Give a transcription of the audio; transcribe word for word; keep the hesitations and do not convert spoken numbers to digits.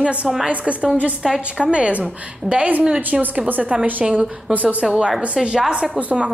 São mais questão de estética mesmo. dez minutinhos que você tá mexendo no seu celular, você já se acostuma.